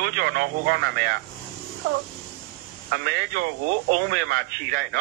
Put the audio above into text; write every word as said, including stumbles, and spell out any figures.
ကျော်နော်ဟိုကောင်းနာမည်က ဟုတ် အမဲကျော်ကိုအုံးပင်မှာခြီလိုက်နော်။